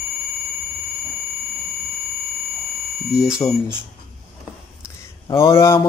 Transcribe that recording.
10 ohmios. Ahora vamos.